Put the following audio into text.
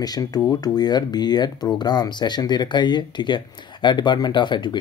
To 2 year B.Ed program session दे रखा है ये, ठीक है, eight department of education.